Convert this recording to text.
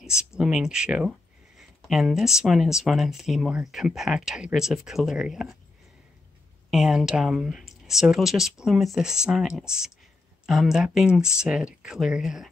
Nice blooming show. And this one is one of the more compact hybrids of Kohleria. And so it'll just bloom at this size. That being said, Kohleria